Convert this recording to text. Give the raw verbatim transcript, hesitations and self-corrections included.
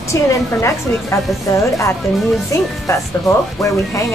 Tune in for next week's episode at the Musink Festival, where we hang